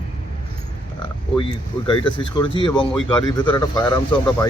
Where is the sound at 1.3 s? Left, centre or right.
Centre.